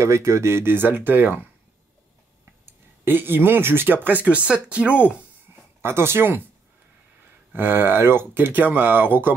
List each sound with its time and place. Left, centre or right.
0.0 s speech: right
2.6 s speech: right
5.8 s speech: right
7.5 s speech: right